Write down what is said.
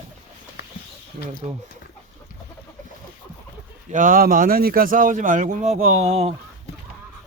그래도 야, 많으니까 싸우지 말고 먹어.